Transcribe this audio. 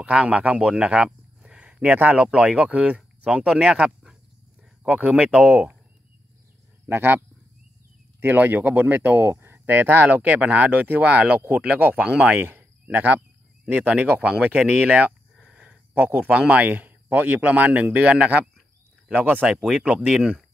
ข้างมาข้างบนนะครับ เนี่ยถ้าเราปล่อยก็คือสองต้นเนี้ยครับ ก็คือไม่โต นะครับ ที่ลอยอยู่ข้างบนไม่โต แต่ถ้าเราแก้ปัญหาโดยที่ว่าเราขุดแล้วก็ฝังใหม่นะครับ นี่ตอนนี้ก็ฝังไว้แค่นี้แล้ว พอขุดฝังใหม่ พออีกประมาณ1 เดือนนะครับ เราก็ใส่ปุ๋ยกลบดิน